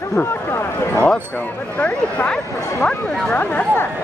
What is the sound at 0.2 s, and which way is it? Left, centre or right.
Speech, left.